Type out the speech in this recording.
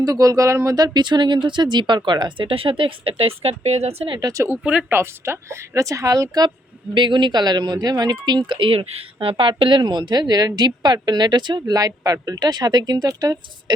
কিন্তু গোল গলার মধ্যে, আর পিছনে কিন্তু হচ্ছে জিপার করা আছে। এটার সাথে একটা স্কার্ট পেয়ে যাচ্ছেন। এটা হচ্ছে উপরের টপসটা, এটা হচ্ছে হালকা বেগুনি কালারের মধ্যে, মানে পিঙ্ক পার্পেলের মধ্যে, যেটা ডিপ পার্পেল না, এটা হচ্ছে লাইট পার্পেলটা। সাথে কিন্তু একটা